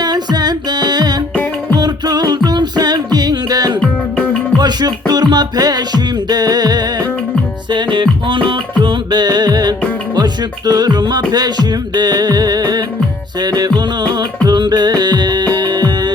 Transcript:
Ben senden, kurtuldum sevginden. Koşup durma peşimden, seni unuttum ben. Koşup durma peşimden, seni unuttum ben.